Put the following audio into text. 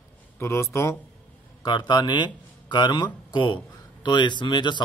तो दोस्तों कर्ता ने कर्म को, तो इसमें जो